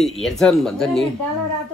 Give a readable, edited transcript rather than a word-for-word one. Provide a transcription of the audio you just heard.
हेर्छन् भन्छन् नि।